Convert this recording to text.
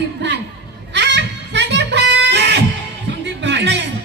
भाई. संदीप भाई. संदीप भाई.